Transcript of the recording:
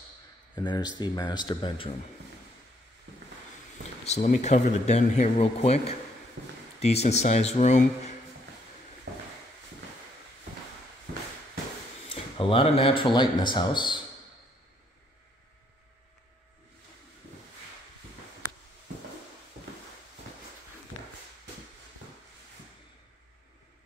And there's the master bedroom. So let me cover the den here real quick. Decent sized room. A lot of natural light in this house.